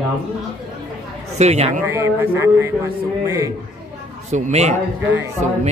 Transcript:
ชื่อหยัง ภาษาไทยว่าสุเมธ สุเมธ ใช่ สุเม